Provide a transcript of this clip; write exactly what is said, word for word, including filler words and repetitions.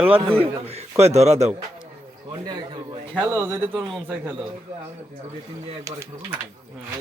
কয় ধরা দাও। খেলো, যেটা তোর মন চাই খেলো। দুই তিন একবার খেলবো নাকি?